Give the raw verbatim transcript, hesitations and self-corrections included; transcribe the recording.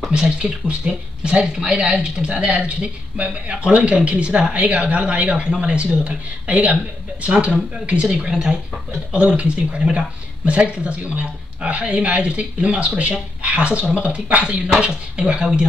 Masaajidkay ku guursateen? Masaajidka ma ayadaa aadi jirtay mise adaa aadi jirtay? Qolooyinkan kiniisadaha ayaga, gaalada ayaga waxay noo maleeyaan sidooda kale. Ayaga islaantuna kiniisaday ku xiran tahay, odaguna kiniisaday ku xiran. Marka masaajidkan saas ayay u maleeyaan. Ayama aadi jirtay, ilma isku dhasheen, xaasas hore ma qabtay, waxaas iyo noloshaas ayay wax kaa weydiinayaan.